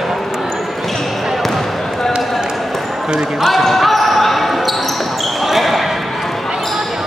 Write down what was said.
佢哋見到全部。